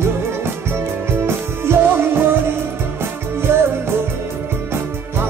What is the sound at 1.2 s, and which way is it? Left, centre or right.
Music, right.